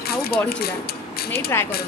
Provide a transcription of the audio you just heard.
ଆଉ ବଢ଼ି ଚୁରା ନେଇ ଟ୍ରାଏ କରନ୍ତୁ।